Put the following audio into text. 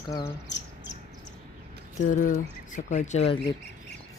का तर सकाळच्या वाजलेत.